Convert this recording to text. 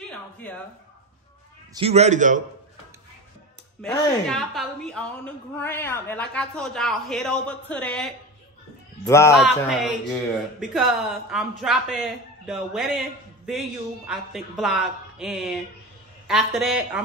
She don't care. She ready though. Make sure y'all follow me on the gram. And like I told y'all, head over to that vlog channel page, yeah. Because I'm dropping the wedding venue, I think, vlog. And after that, I'm